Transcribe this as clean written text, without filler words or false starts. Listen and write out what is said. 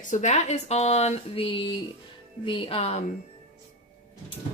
So that is on the